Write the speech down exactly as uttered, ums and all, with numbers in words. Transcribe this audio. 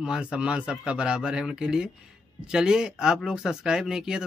मान सम्मान सबका बराबर है उनके लिए। चलिए, आप लोग सब्सक्राइब नहीं किए तो।